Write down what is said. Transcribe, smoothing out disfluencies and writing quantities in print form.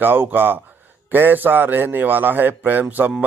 का कैसा रहने वाला है प्रेम संबंध।